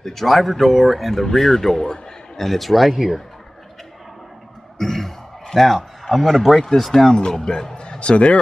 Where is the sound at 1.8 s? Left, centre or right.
Centre.